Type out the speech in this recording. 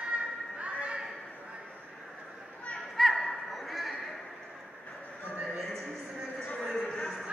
Татами 1, весовая категория до 50.